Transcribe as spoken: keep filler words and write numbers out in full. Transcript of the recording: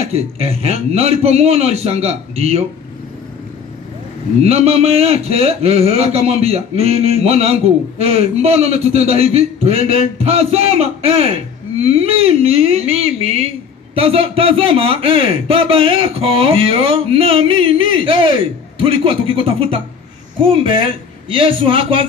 Yake. Ehe. Na walipomwona walishangaa. Ndiyo. Na mama yake Ehe. akamwambia, Nini? Mwanangu, Eh. mbona umetutenda hivi? Twende. Tazama, Eh. mimi Mimi taza, tazama eh. baba yako Ndiyo. na mimi Eh. tulikuwa tukikutafuta. Kumbe Yesu hakuanza.